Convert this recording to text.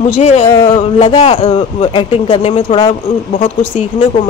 मुझे लगा एक्टिंग करने में थोड़ा बहुत कुछ सीखने को।